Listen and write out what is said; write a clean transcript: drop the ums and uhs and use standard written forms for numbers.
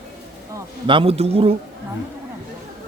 나무 두 그루? 나무 두 그루.